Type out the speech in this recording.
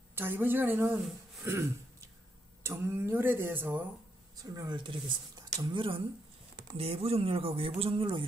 자, 이번 시간에는 정렬에 대해서 설명을 드리겠습니다. 정렬은 내부 정렬과 외부 정렬로.